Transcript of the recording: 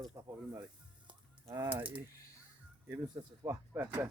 Tapa bilmərik. Hə, evin üstə çıx. Bax, bəh, bəh.